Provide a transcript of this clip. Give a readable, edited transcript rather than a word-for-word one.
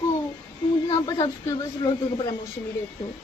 140 subscribers ഉള്ളവർക്കൊക്കെ promotion video ഇട്ടു.